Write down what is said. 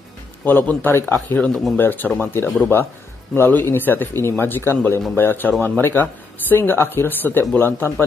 Walaupun tarikh akhir untuk membayar caruman tidak berubah, melalui inisiatif ini majikan boleh membayar caruman mereka sehingga akhir setiap bulan tanpa.